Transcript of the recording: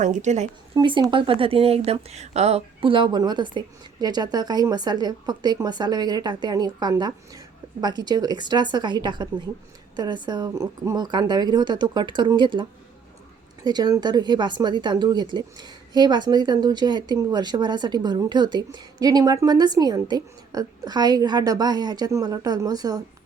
सांगितलेलं आहे. मी सिम्पल पद्धतीने एकदम पुलाव बनवत असते, ज्याच्यात काही मसाले, फक्त एक मसाला वगैरे टाकते आणि कांदा, बाकीचे एक्स्ट्रा असं काही टाकत नाही. तर असं मग कांदा वगैरे होता तो कट करून घेतला. त्याच्यानंतर हे बासमती तांदूळ घेतले. हे बासमती तांदूळ जे आहेत ते मी वर्षभरासाठी भरून ठेवते, जे डीमार्टमधनंच मी आणते. हा डबा आहे, ह्याच्यात मला वाटतं ऑलमोस्ट.